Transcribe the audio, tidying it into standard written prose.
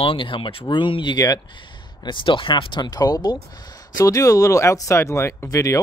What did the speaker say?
And how much room you get, and it's still half-ton towable. So we'll do a little outside video.